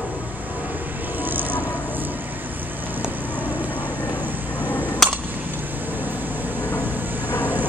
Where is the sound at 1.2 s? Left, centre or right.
Right.